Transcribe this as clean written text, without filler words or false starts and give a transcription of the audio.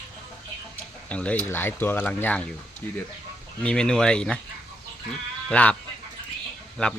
ยังเหลืออีกหลายตัวกำลังย่างอยู่ ทีเด็ด มีเมนูอะไรอีกนะ ลาบ ลาบ